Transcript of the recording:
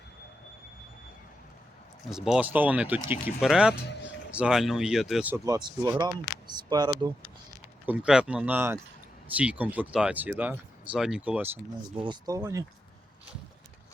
Збаластований тут тільки перед. В загальному є 920 кг спереду. Конкретно на цій комплектації. Да? Задні колеса не збаластовані.